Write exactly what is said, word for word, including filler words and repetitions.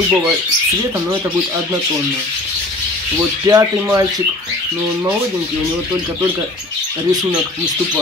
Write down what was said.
Любого цвета, но это будет однотонное. Вот пятый мальчик, но он молоденький, у него только-только рисунок выступает.